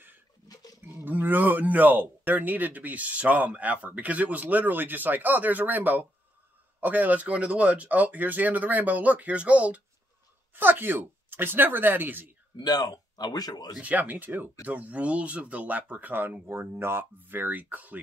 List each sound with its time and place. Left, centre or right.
0.8 s speech: right
12.5 s speech: left
13.7 s speech: centre